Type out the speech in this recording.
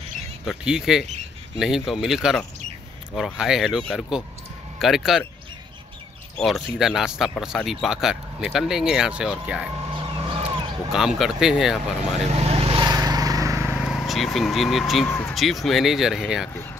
तो ठीक है, नहीं तो मिलकर और हाय हेलो कर कर और सीधा नाश्ता प्रसादी पाकर निकल लेंगे यहाँ से। और क्या है, वो काम करते हैं यहाँ पर हमारे chief engineer, chief manager हैं यहाँ के।